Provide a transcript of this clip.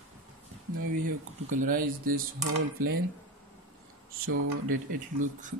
Now we have to colorize this whole plane so that it look